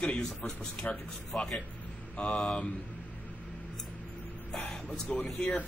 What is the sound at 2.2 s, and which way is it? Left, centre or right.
Speech, centre.